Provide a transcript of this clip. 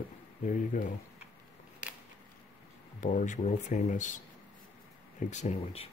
There you go. Barr's world famous egg sandwich.